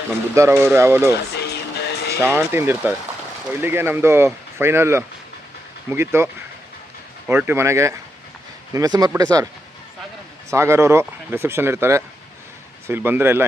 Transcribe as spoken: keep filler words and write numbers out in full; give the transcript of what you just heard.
ನಮ್ಮ ಬುದ್ಧರವರು ಯಾವಾಗಲೂ ಶಾಂತಿಯಿಂದ ಇರ್ತಾರೆ. ಸೊ ಇಲ್ಲಿಗೆ ನಮ್ಮದು ಫೈನಲ್ ಮುಗೀತು, ಹೊರಟು ಮನೆಗೆ. ನಿಮ್ಮ ಹೆಸರು ಮರ್ತ್ಬಿಟ್ಟೆ ಸರ್. ಸಾಗರ್ ಅವರು ರಿಸೆಪ್ಷನ್ ಇರ್ತಾರೆ. ಸೊ ಇಲ್ಲಿ ಬಂದರೆ ಎಲ್ಲ.